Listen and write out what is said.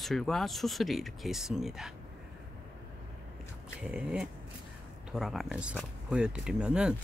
술과 수술이 이렇게 있습니다. 이렇게 돌아가면서 보여드리면은.